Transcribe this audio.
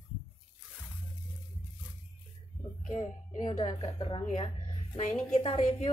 Oke, ini udah agak terang ya. Nah, ini kita review.